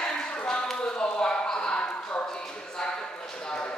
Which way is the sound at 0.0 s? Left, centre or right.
Left.